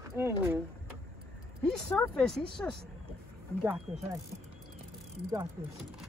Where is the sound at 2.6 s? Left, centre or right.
Centre.